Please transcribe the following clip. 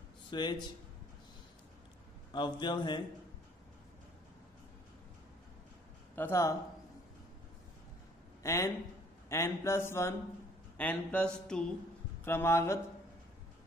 स्वेच्छ अवयव हैं तथा n, n+1, n+2 क्रमागत।